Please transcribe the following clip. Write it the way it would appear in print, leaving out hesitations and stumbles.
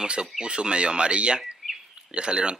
Se puso medio amarilla. Ya salieron.